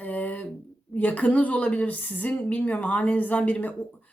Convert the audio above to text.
Yakınınız olabilir, sizin bilmiyorum hanenizden biri mi?